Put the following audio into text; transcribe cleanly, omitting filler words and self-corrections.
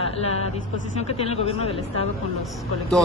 La disposición que tiene el gobierno del estado con los colectivos.